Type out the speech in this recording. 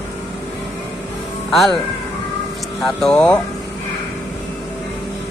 Al. Satu.